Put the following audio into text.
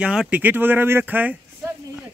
यहाँ टिकट वगैरह भी रखा है? सर नहीं।